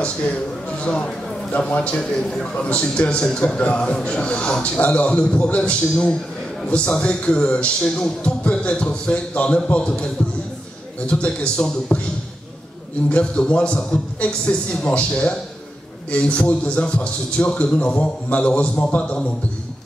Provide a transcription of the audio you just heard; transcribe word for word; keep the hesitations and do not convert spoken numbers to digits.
Parce que, disons, la moitié des drépanocytaires se trouvent dans le continent. Alors, le problème chez nous, vous savez que chez nous, tout peut être fait dans n'importe quel pays, mais tout est question de prix. Une greffe de moelle, ça coûte excessivement cher et il faut des infrastructures que nous n'avons malheureusement pas dans nos pays.